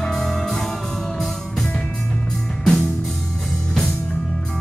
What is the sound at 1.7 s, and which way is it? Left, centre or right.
Music, left.